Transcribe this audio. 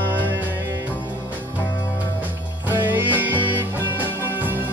Fate.